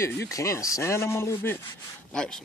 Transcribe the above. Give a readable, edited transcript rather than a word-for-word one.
You can sand them a little bit, like some